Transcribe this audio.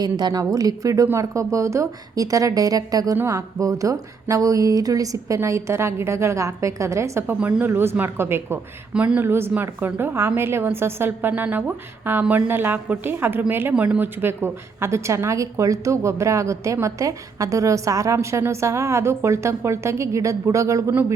ಇಂದ ನಾವು ಲಿಕ್ವಿಡು ಮಾಡ್ಕೋಬೋದು, ಈ ಥರ ಡೈರೆಕ್ಟಾಗೂ ಹಾಕ್ಬೋದು. ನಾವು ಈರುಳ್ಳಿ ಸಿಪ್ಪೆನ ಈ ಥರ ಗಿಡಗಳಿಗೆ ಹಾಕ್ಬೇಕಾದ್ರೆ ಸ್ವಲ್ಪ ಮಣ್ಣು ಲೂಸ್ ಮಾಡ್ಕೋಬೇಕು. ಮಣ್ಣು ಲೂಸ್ ಮಾಡಿಕೊಂಡು ಆಮೇಲೆ ಒಂದು ಸ್ವಲ್ಪನ ನಾವು ಮಣ್ಣಲ್ಲಿ ಹಾಕ್ಬಿಟ್ಟು ಅದ್ರ ಮೇಲೆ ಮಣ್ಣು ಮುಚ್ಚಬೇಕು. ಅದು ಚೆನ್ನಾಗಿ ಕೊಳೆತು ಗೊಬ್ಬರ ಆಗುತ್ತೆ. ಮತ್ತು ಅದರ ಸಾರಾಂಶವೂ ಸಹ ಅದು ಕೊಳ್ತಂಗೆ ಕೊಳ್ತಂಗೆ ಗಿಡದ ಬುಡಗಳಿಗೂ.